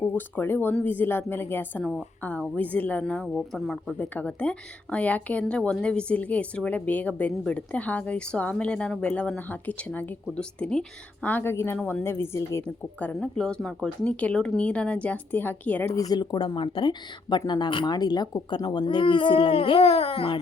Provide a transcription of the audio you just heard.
ಕೂಗಿಸ್ಕೊಳ್ಳಿ. ಒಂದು ವಿಸಿಲ್ ಆದಮೇಲೆ ಗ್ಯಾಸನ್ನು ವಿಸಿಲನ್ನು ಓಪನ್ ಮಾಡ್ಕೊಳ್ಬೇಕಾಗತ್ತೆ. ಯಾಕೆ ಅಂದರೆ ಒಂದೇ ವಿಸಿಲ್ಗೆ ಹೆಸರುಬೇಳೆ ಬೇಗ ಬೆಂದುಬಿಡುತ್ತೆ. ಹಾಗಾಗಿ ಆಮೇಲೆ ನಾನು ಬೆಲ್ಲವನ್ನು ಹಾಕಿ ಚೆನ್ನಾಗಿ ಕುದಿಸ್ತೀನಿ. ಹಾಗಾಗಿ ನಾನು ಒಂದೇ ವಿಸಿಲ್ಗೆ ಇದನ್ನು ಕುಕ್ಕರನ್ನು ಕ್ಲೋಸ್ ಮಾಡ್ಕೊಳ್ತೀನಿ. ಕೆಲವರು ನೀರನ್ನು ಜಾಸ್ತಿ ಹಾಕಿ 2 ವಿಸಿಲ್ ಕೂಡ ಮಾಡ್ತಾರೆ, ಬಟ್ ನಾನು ಹಾಗೆ ಮಾಡಿಲ್ಲ. ಕುಕ್ಕರ್ನ ಒಂದೇ ವಿಸಿಲಲ್ಲಿಗೆ ಮಾಡಿ.